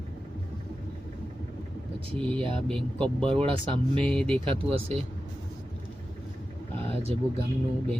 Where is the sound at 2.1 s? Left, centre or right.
Centre.